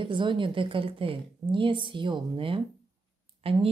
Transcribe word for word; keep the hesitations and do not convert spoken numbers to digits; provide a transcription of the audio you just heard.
В зоне декольте несъемные. Они